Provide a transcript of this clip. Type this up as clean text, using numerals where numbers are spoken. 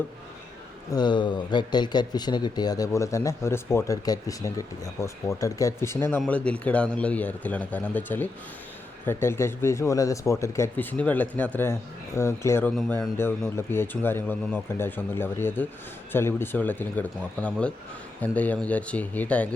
Red tile കാറ്റ് ഫിഷിനെ കിട്ടി, അതേപോലെ തന്നെ ഒരു സ്പോട്ടഡ് കാറ്റ് ഫിഷിനെ കിട്ടി. അപ്പോൾ സ്പോട്ടഡ് കാറ്റ് ഫിഷിനെ നമ്മൾ ഇതിൽക്കിടാന്നുള്ള വിചാരത്തിലാണ്. കാരണം എന്താ വെച്ചാൽ red tail കാറ്റ് ഫിഷ് പോലെ അത് സ്പോട്ടഡ് കാറ്റ് ഫിഷിന് വെള്ളത്തിന് അത്ര ക്ലിയർ ഒന്നും വേണ്ട ഒന്നുമില്ല, pHും കാര്യങ്ങളൊന്നും നോക്കേണ്ട ആവശ്യമൊന്നുമില്ല. അവർ ഏത് ചളി പിടിച്ച വെള്ളത്തിലും കിടക്കും. അപ്പോൾ നമ്മൾ എന്താ ചെയ്യാൻ വിചാരിച്ച് ഈ ടാങ്ക്.